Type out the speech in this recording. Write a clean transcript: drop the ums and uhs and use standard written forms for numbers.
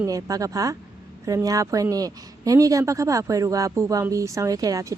နယ်ပကဖ၊ပတ္တမြားအဖွဲ့နှင့်နယ်မြေခံပကဖအဖွဲ့တို့ကပူးပေါင်းပြီးဆောင်ရွက်ခဲ့တာဖြစ်။